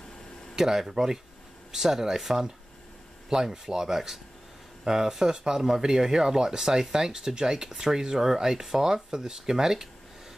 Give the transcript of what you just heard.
G'day everybody, Saturday fun, playing with flybacks. First part of my video here, I'd like to say thanks to Jake3085 for the schematic.